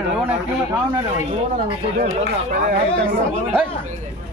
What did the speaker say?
खाओ ना रे भाई।